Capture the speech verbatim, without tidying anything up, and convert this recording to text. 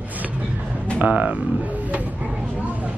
Um,